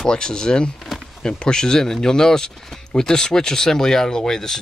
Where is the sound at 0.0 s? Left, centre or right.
Centre.